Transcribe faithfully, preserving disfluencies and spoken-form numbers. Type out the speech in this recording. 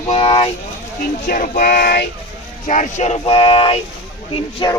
रुपये, तीनशे रुपये, चारशे रुपये, तीनशे.